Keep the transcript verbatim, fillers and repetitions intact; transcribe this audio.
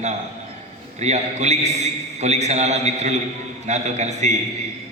నా ప్రియ colleagues, colleagues అనాలా మిత్రులు, నాతో కలిసి.